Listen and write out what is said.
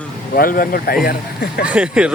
Royal Bengal tiger.